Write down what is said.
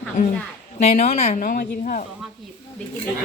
ไหนน้องน่ะ น้องมากินข้าว 2 อาทิตย์ได้กิน